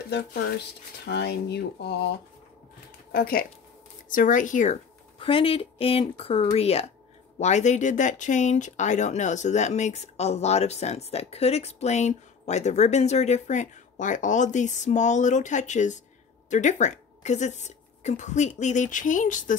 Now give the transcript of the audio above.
The first time, you all. Okay, so right here, printed in Korea. Why they did that change, I don't know. So that makes a lot of sense. That could explain why the ribbons are different, why all these small little touches, they're different. Because it's completely, they changed the